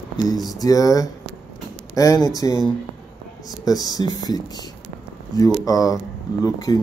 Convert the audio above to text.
Is there anything specific you are looking?